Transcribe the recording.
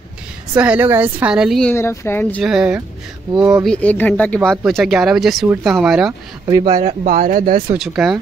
So hello guys, finally ये मेरा friend जो है वो अभी 1 घंटा के बाद पहुंचा। 11 बजे शूट था हमारा, अभी 12:10 हो चुका है।